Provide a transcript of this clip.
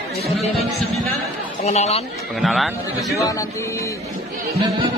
Pengenalan. Pengenalan. Kedua nanti.